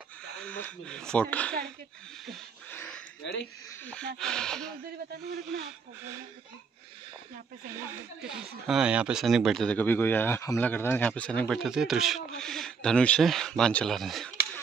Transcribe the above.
Fort. हाँ, यहाँ पे सैनिक बैठते थे। कभी कोई आया हमला करता है, यहाँ पे सैनिक बैठते थे, धनुष से बाण चलाते थे।